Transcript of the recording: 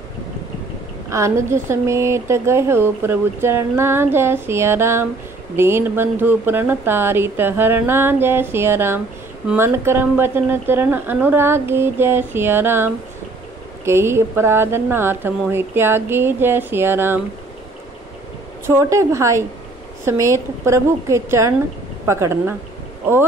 अनुज समेत गयो प्रभु चरणा जय सिया राम। दीन बंधु प्रण तारित हरणा जय सिया राम। मन करम वचन चरण अनुरागी जय सिया राम। कई अपराध नाथ मोहि त्यागी जय सिया राम। छोटे भाई समेत प्रभु के चरण पकड़ना और।